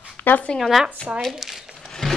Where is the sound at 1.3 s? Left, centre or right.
Centre.